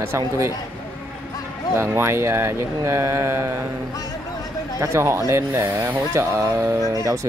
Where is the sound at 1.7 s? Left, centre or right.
Right.